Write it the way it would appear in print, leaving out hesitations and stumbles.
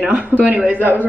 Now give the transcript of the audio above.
know? So anyways, that was